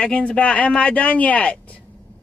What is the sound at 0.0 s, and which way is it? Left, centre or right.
Speech, left.